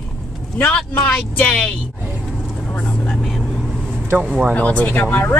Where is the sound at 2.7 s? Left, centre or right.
Centre.